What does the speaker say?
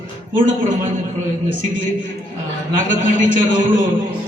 ಪೂರ್ಣ ಪ್ರಮಾಣ ಸಿಗಲಿ. ನಾಗರತ್ನ ಟೀಚರ್ ಅವರು.